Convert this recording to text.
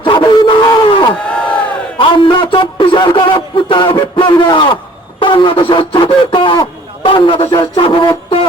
যাবে না। আমরা 24-এর গণঅভ্যুত্থানের বিপ্লবীরা বাংলাদেশের স্বাধীনতা, বাংলাদেশের সার্বভৌমত্ব।